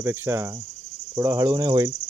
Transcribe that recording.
पेक्षा थोडं हळूने होईल.